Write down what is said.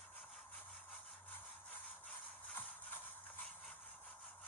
(no speech)